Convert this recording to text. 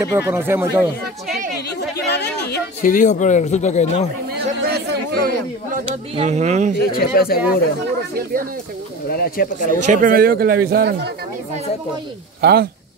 Pero conocemos y todo. Sí dijo, pero resulta que no. Sí, Chepe seguro. Chepe me dijo que le avisaran. ¿Ah?